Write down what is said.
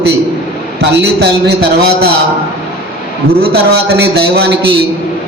తల్లి తండ్రి తర్వాత గురువు తర్వాతనే దైవానికి.